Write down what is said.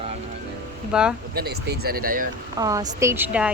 Ba? Huwag na stage ani dayon. Oh, stage.